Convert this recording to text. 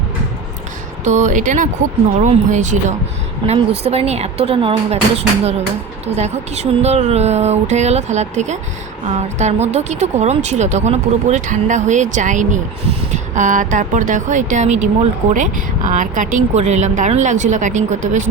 তো এটা না খুব নরম হয়েছিল, মানে আমি বুঝতে পারিনি এতটা নরম হবে, এতটা সুন্দর হবে। তো দেখো কি সুন্দর উঠে গেল থালার থেকে। আর তার মধ্যেও কিন্তু গরম ছিল, তখনও পুরোপুরি ঠান্ডা হয়ে যায়নি। তারপর দেখো এটা আমি ডিমোল্ড করে আর কাটিং করে নিলাম। দারুণ লাগছিলো কাটিং করতে, বেশ।